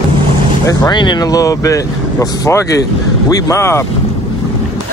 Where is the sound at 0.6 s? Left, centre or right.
Centre.